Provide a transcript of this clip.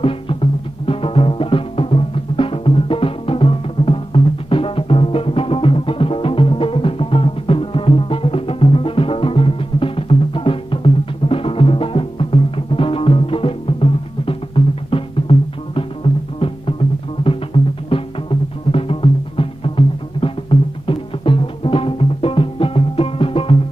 (no speech)